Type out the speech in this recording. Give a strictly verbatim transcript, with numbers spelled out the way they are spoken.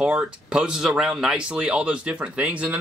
Apart, poses around nicely, all those different things. And then